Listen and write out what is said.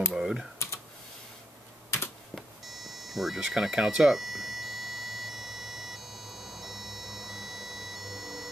Mode, where it just kind of counts up.